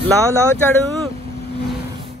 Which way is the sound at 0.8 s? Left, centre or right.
Centre.